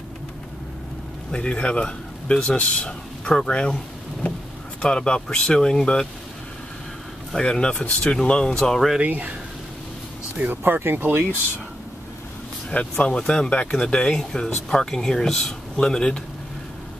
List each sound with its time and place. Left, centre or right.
1.3 s speech: centre
4.8 s speech: centre
7.3 s speech: centre
9.0 s speech: right
10.3 s speech: right
10.6 s speech: right
12.7 s speech: left